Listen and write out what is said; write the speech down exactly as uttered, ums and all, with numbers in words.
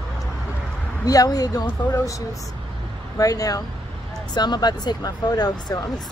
We out here doing photo shoots right now. So I'm about to take my photo. So I'm excited.